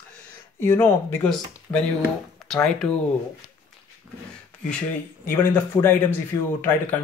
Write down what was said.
You know, because when you try to, usually even in the food items, if you try to